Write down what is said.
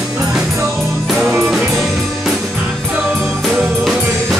My soul's so weak, my soul's so weak.